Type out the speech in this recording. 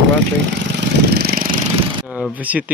Watching. Visiting.